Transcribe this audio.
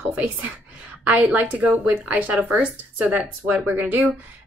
Whole face. I like to go with eyeshadow first, so that's what we're gonna do.